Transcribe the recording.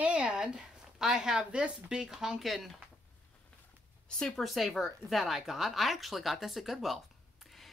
And I have this big honkin' Super Saver that I got. I actually got this at Goodwill.